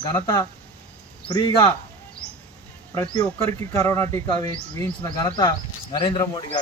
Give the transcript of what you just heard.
ఘనత, ఫ్రీగా ప్రతి ఒక్కరికి కరోనా టీకా వేయించిన ఘనత నరేంద్ర మోడీ గారు.